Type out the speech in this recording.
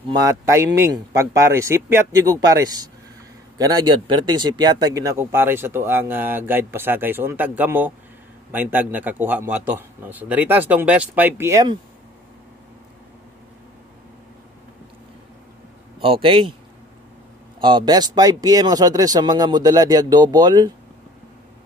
Ma-timing pagpares. Sipyat jud og pares. Kana gyud perting sipyata gyud akong pares sa to ang guide pasakay. So untag kamo maintag nakakuha mo ato, no? So diritas tong best 5 PM. Okay. Best 5 PM mga swadres sa mga modala dihag double.